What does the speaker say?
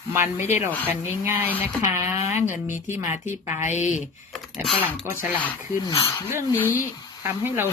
มันไม่ได้หลอกกันง่าย ๆนะคะ เงินมีที่มาที่ไป แต่ฝรั่งก็ฉลาดขึ้น เรื่องนี้ทำให้เรา